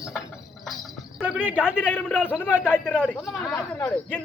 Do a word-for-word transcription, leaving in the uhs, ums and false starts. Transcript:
காந்தி நகரம் என்றால் சொந்தமாக தாய் திருநாடு. சொந்தமான தாய் திருநாடு. இந்த.